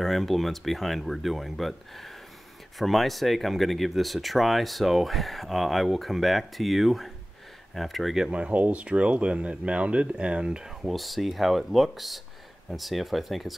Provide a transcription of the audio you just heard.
Implements behind were doing. But for my sake, I'm going to give this a try, so I will come back to you after I get my holes drilled and it mounted, and we'll see how it looks and see if I think it's